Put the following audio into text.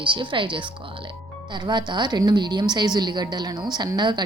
వేసి ఫ్రై చేసుకోవాలి. తర్వాత 2 మీడియం సైజు ఉల్లిగడ్డలను సన్నగా కట్